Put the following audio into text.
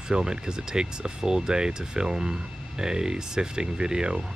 Film it because it takes a full day to film a sifting video.